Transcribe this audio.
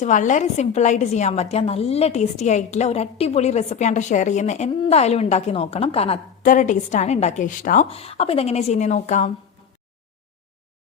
വളരെ സിമ്പിളായിട്ട് ചെയ്യാൻ പറ്റിയ നല്ല ടേസ്റ്റി ആയിട്ടുള്ള ഒരു അടിപൊളി റെസിപ്പിയാണ് ഷെയർ ചെയ്യുന്നത്. എന്തായാലും ഉണ്ടാക്കി നോക്കണം, കാരണം അത്ര ടേസ്റ്റാണ്, ഉണ്ടാക്കിയ ഇഷ്ടമാവും. അപ്പോൾ ഇതെങ്ങനെ ചെയ്യുന്നത് നോക്കാം.